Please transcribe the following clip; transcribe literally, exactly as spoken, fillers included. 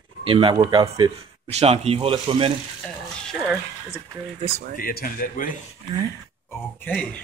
In my workout fit. Rashawn, can you hold it for a minute? Uh, sure. Is it go this way? Okay, yeah, turn it that way. All right. Okay.